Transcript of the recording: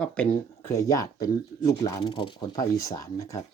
ก็เป็นเครือญาติเป็นลูกหลานของคนภาคอีสานนะครับ